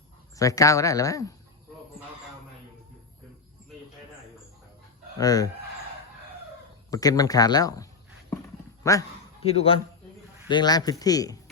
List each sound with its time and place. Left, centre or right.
0.3 s speech: centre
5.1 s speech: centre
6.9 s a man's voice: centre